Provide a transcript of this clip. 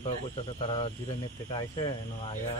কইতাছে তারা জিরানির থেকে আইসে, এনে আয়া।